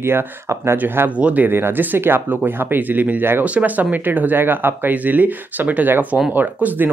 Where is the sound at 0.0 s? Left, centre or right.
Right.